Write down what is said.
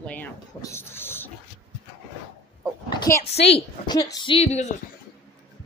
Lamp. What is this? Oh, I can't see! I can't see because it's...